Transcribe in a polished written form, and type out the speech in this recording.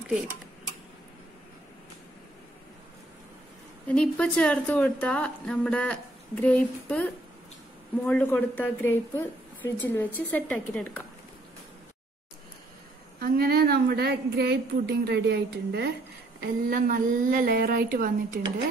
Grape. ഇനിയിപ്പോൾ ചേർത്ത് കൊടുത്ത നമ്മുടെ ഗ്രേപ്പ് മുകളിൽ കൊടുത്ത ഗ്രേപ്പ് ഫ്രിഡ്ജിൽ വെച്ച് സെറ്റാക്കിയിട്ട് എടുക്കാം. അങ്ങനെ നമ്മുടെ grape pudding ready ആയിട്ടുണ്ട്. എല്ലാം നല്ല ലെയറായിട്ട് വന്നിട്ടുണ്ട്.